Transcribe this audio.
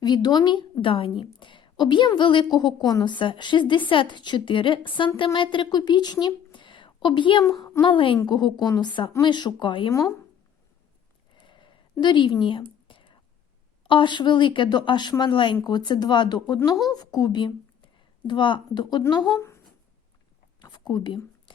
Відомі дані. Об'єм великого конуса 64 см кубічні. Об'єм маленького конуса ми шукаємо. Дорівнює H велике до H маленького – це 2 до 1 в кубі. 2 до 1 в кубі.